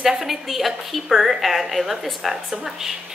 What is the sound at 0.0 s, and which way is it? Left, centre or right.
A woman's voice, centre.